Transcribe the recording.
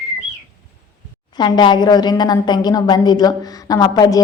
Sunday ಆಗಿರೋದ್ರಿಂದ ನನ್ನ ತಂಗಿನೂ ಬಂದಿದ್ಲು. ನಮ್ಮ ಅಪ್ಪಾಜಿ.